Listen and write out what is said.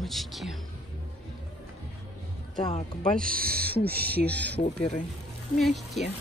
Так, большущие шоперы. Мягкие.